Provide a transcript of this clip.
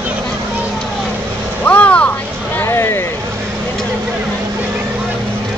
Wah.